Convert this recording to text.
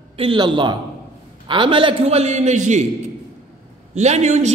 إلا الله. عملك هو اللي ينجيك، لن ينجيك.